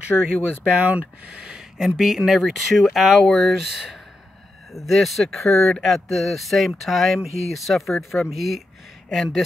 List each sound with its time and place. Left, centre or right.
0.2 s speech: centre